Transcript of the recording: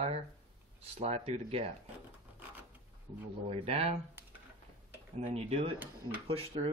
Slide through the gap. Move all the way down, and then you do it and you push through.